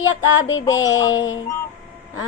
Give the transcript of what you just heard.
Iyak ah, bebe.